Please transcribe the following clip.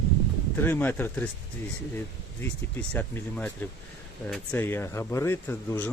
3 метри 250 мм. Це є габарит, довжина.